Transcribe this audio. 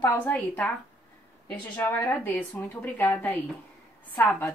Pausa aí, tá? Desde já eu agradeço. Muito obrigada aí. Sábado.